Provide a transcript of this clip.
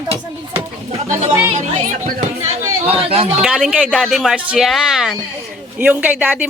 Galing kay Daddy March yan. Yung kay Daddy.